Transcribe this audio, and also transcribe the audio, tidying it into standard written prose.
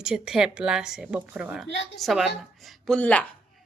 છે થેપલા છે બપોરવાળા, સવારના પુલ્લા.